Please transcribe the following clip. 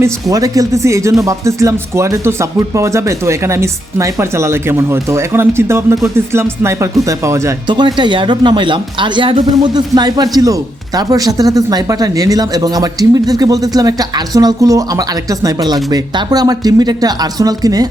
আমি স্কোয়াডে খেলতেছি, এই জন্য ভাবতেছিলাম স্কোয়াডে তো সাপোর্ট পাওয়া যাবে, তো এখানে আমি স্নাইপার চালালে কেমন হয়। তো এখন আমি চিন্তা ভাবনা করতেছিলাম স্নাইপার কোথায় পাওয়া যায়। তখন একটা এয়ারড্রপ নামাইলাম, আর এয়ারড্রপের মধ্যে স্নাইপার ছিল। তারপর সাথে সাথে স্নাইপারটা নিয়ে নিলাম এবং আমার টিমমেটদেরকে বলতেছিলাম একটা আর্সেনাল খুলো, আমার আরেকটা স্নাইপার লাগবে। তারপর আমার টিমমেট একটা আর্সেনাল কিনে।